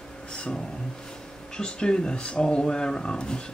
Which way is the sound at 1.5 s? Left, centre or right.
Left.